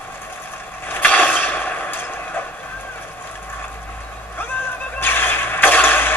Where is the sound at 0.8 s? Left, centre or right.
Left.